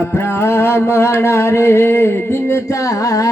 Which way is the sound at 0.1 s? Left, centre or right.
Left.